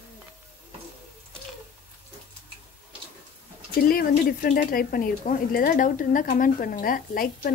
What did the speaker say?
சில்லியை வந்து டிஃப்ரெண்ட்டாக ட்ரை பண்ணியிருக்கோம். இதில் ஏதாவது டவுட் இருந்தால் கமெண்ட் பண்ணுங்கள், லைக் பண்ணுங்கள்.